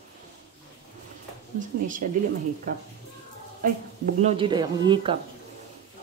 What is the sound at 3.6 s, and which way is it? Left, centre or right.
Speech, right.